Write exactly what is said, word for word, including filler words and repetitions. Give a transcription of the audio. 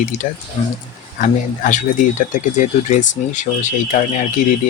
দিদিটা। আমি আসলে দিদিটার থেকে যেহেতু ড্রেস নিই, সো সেই কারণে আর কি দিদি।